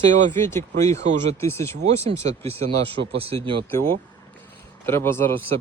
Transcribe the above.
Цей лафетик проїхав вже тисяч 80 після нашого останнього ТО. Треба зараз все.